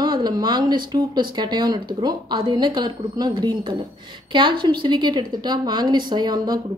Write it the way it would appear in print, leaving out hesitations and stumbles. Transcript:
அதில் manganese 2+ cation எடுத்துக்கிறோம். அது என்ன colour கொடுக்குன்னா green colour. Calcium silicate எடுத்துட்டா மாங்கனீஸ் அயான் தான் கொடுக்கும்.